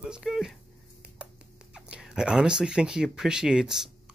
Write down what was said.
This guy. I honestly think he appreciates